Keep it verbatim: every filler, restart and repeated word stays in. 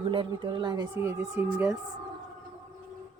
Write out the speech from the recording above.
এগুলোর ভিতরে লাগাইছি এই যে সিম গাছ।